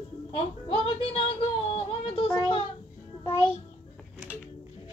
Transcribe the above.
Oh, bakit tinago? Mama, tusok ka. Bye.